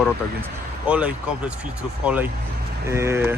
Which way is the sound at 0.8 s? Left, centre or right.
Centre.